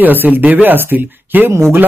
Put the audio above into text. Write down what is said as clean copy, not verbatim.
असेल, देवे असतील, हे.